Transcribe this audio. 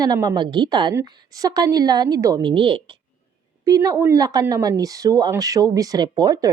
Na namamagitan sa kanila ni Dominic. Pinaunlakan naman ni Sue ang showbiz reporter.